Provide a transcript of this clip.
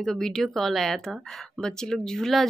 का video call आया था, बच्चे लोग झूला।